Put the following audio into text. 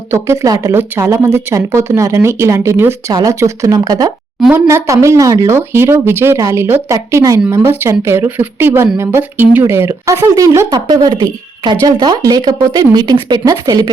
తొక్కిసలాటలో చాలా మంది చనిపోతున్నారని ఇలాంటి న్యూస్ చాలా చూస్తున్నాం కదా. మొన్న తమిళనాడులో హీరో విజయ్ ర్యాలీలో 39 మెంబర్స్ చనిపోయారు, 51 మెంబర్స్ ఇంజూర్డ్ అయ్యారు. అసలు దీనిలో తప్పెవరిది? ప్రజలదా లేకపోతే మీటింగ్స్ పెట్టిన?